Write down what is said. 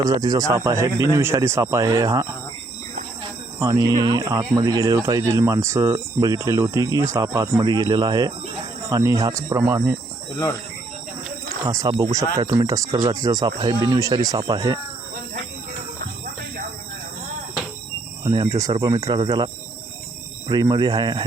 जातीचा साप आहे, बिनविषारी साप आहे हा. आणि आतमध्ये गेलेला होता. येथील माणसं बघितलेली होती की साप आतमध्ये गेलेला आहे. आणि ह्याचप्रमाणे हा साप बघू शकताय तुम्ही, टस्कर जातीचा साप आहे, बिनविषारी साप आहे. आणि आमचे सर्पमित्र आता त्याला फ्रीमध्ये आहे.